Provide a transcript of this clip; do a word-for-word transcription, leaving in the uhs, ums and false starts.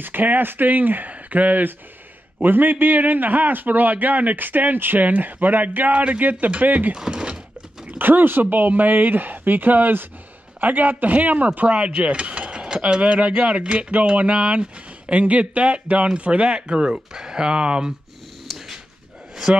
Casting, because with me being in the hospital, I got an extension, but I gotta get the big crucible made because I got the hammer project uh, that I gotta get going on and get that done for that group. Um, so.